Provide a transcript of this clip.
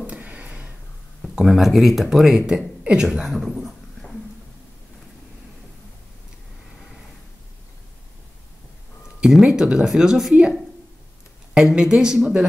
Come Margherita Porete e Giordano Bruno. Il metodo della filosofia è il medesimo della